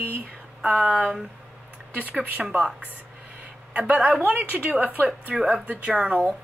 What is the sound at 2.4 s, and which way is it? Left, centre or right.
Speech, centre.